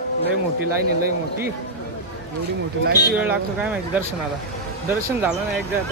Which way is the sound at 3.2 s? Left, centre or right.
Centre.